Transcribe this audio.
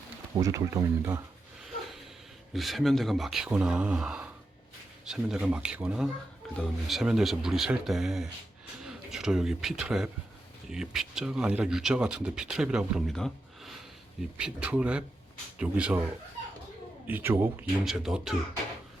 오주 돌덩이입니다. 세면대가 막히거나 그 다음에 세면대에서 물이 셀 때 주로 여기 P-trap, 이게 P자가 아니라 U자 같은데 P-trap이라고 부릅니다. 이 P-trap 여기서 이쪽 이음새 너트.